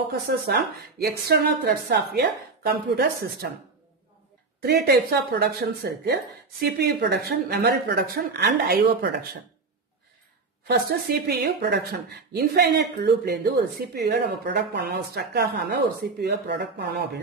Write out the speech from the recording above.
Focuses on external threads of a computer system. Three types of protections இருக்கு: CPU protection, memory protection and IO protection. First CPU protection. Infinite லூப்லேருந்து ஒரு சிபியூவை நம்ம protect பண்ணணும், stuck ஆகாம ஒரு சிபியூவை protect பண்ணணும் அப்படின்னா.